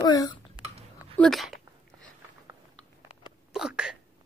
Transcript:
Around. Look at it. Look.